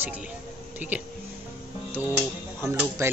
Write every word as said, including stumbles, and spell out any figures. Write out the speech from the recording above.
Basically, ठीक है। तो हम लोग पहले।